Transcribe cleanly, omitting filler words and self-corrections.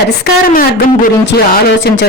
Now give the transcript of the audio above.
పరిష్కార మార్గం గురించి ఆలోచించడం.